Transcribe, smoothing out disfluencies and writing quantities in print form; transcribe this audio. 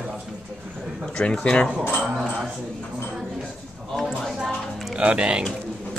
Drain cleaner. Oh dang.